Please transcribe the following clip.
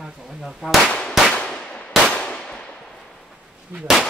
就揾個膠。呢個。